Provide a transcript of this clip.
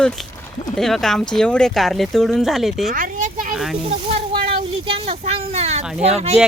ते बघा, आमचे एवढे कारले तोडून झाले ते. अरे गाडी तिकडं वर वळवली, त्यांना सांग ना. आणि बॅग.